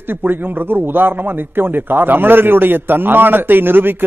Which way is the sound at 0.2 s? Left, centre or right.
Right.